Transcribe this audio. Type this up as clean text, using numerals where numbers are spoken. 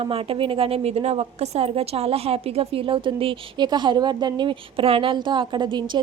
మాట వినగానే మిథున ఒక్కసారిగా చాలా హ్యాపీగా ఫీల్ అవుతుంది. ఇక హరివర్ధన్ని ప్రాణాలతో అక్కడ దించే.